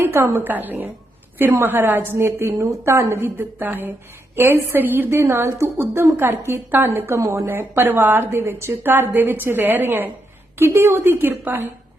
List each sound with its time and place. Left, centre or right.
0.0 s a woman's voice: right
2.1 s a woman's voice: right
5.2 s a woman's voice: right
5.7 s a woman's voice: right
7.2 s a woman's voice: right
10.6 s a woman's voice: right